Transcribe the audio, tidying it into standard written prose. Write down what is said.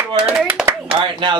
Very nice. All right, now.